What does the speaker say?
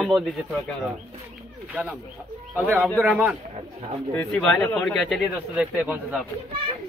बोल दीजिए थोड़ा कैमरा में। क्या नाम है? अब्दुल रहमान। तो इसी भाई ने फोन किया। चलिए दोस्तों देखते हैं कौन सा सांप है।